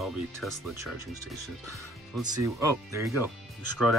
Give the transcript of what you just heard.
Tesla charging station. So let's see. Oh, there you go. You scroll